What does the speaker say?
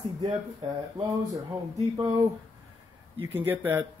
Dip at Lowe's or Home Depot. You can get that